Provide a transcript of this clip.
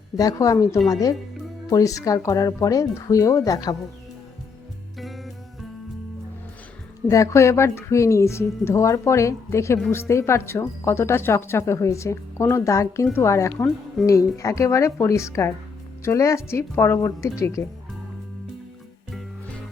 দেখো আমি তোমাদের পরিষ্কার করার পরে ধুয়েও দেখাবো। দেখো এবার ধুয়ে নিয়েছি। ধোয়ার পরে দেখে বুঝতেই পারছো কতটা চকচকে হয়েছে, কোনো দাগ কিন্তু আর এখন নেই, একেবারে পরিষ্কার। চলে আসছি পরবর্তী ট্রিকে।